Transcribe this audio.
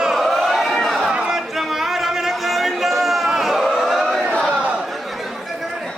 Ramana Govinda.